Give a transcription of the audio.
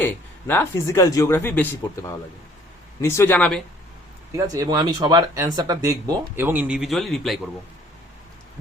না physical geography বেশি পড়তে ভালো লাগে? নিশ্চয়ই জানাবে, ঠিক আছে? এবং আমি সবার অ্যান্সারটা দেখবো এবং ইন্ডিভিজুয়ালি রিপ্লাই করব।